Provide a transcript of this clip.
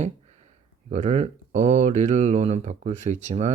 이거를 a little로는 바꿀 수 있지만.